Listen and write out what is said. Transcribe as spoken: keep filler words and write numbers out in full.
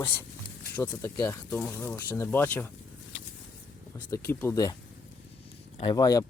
Ось що це таке, хто, можливо, ще не бачив. Ось такі плоди. Айва.